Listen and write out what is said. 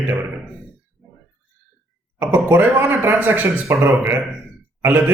அவர்கள். அப்போ குறைவான டிரான்சாக்ஷன்ஸ் பண்றவங்க அல்லது